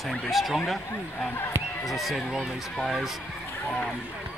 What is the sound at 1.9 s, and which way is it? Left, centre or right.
Speech, centre.